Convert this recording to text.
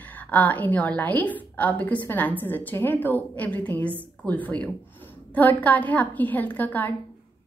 in your life because finances अच्छे हैं तो everything is cool for you. Third card है आपकी हेल्थ का कार्ड।